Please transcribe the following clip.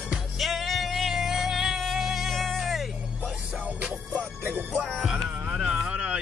Hey! Hold on, hold on, hold on.